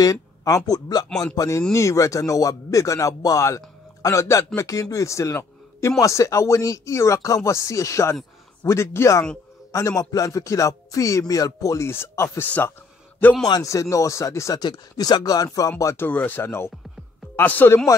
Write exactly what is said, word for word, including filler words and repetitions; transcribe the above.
And put black man pan the knee right now a big and a ball. And that make him do it still now. He must say uh, when he hear a conversation with the gang and them a plan to kill a female police officer. The man said, no sir, this a take this a gone from bad to worse now. And so the man